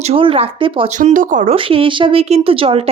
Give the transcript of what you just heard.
ঝোল রাখতে পছন্দ করো সেই হিসাবে কিন্তু জলটা।